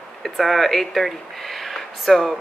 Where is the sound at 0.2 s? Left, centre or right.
Centre.